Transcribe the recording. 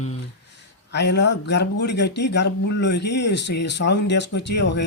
ఆయన గర్భగుడి కట్టి గర్భగుడిలోకి స్వామిని తీసుకొచ్చి ఒక